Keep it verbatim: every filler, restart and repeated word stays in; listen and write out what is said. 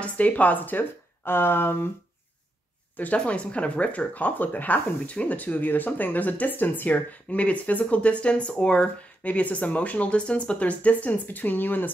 To stay positive. Um, there's definitely some kind of rift or conflict that happened between the two of you. There's something, there's a distance here. I mean, maybe it's physical distance or maybe it's just emotional distance, but there's distance between you and this